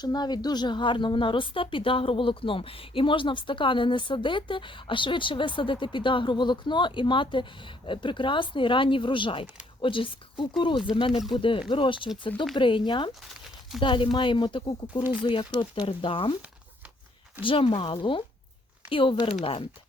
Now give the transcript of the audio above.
Що навіть дуже гарно вона росте під агроволокном. І можна в стакани не садити, а швидше висадити під агроволокно і мати прекрасний ранній врожай. Отже, з кукурудзи в мене буде вирощуватися Добриня. Далі маємо таку кукурудзу, як Роттердам, Джамалу і Оверленд.